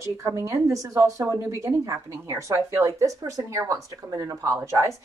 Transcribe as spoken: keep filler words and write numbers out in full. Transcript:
Coming in, this is also a new beginning happening here. So I feel like this person here wants to come in and apologize.